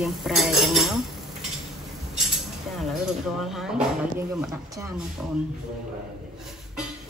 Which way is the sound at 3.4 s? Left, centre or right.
Centre.